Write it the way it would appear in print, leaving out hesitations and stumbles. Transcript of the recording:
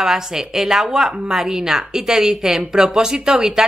Base, el agua marina, y te dicen propósito vital.